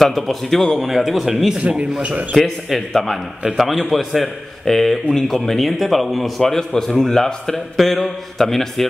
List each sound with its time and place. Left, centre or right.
0.0 s speech: centre
1.6 s a man's voice: right
2.3 s speech: centre
6.4 s a man's voice: centre